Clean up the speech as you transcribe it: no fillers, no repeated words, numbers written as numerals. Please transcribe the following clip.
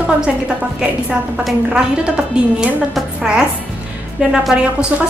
Kalau misalnya kita pakai di saat tempat yang gerah itu tetap dingin, tetap fresh. Dan yang paling aku suka.